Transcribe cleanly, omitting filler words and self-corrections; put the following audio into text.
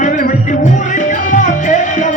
வெட்டி ஊருக்கெல்லாம் கேட்க.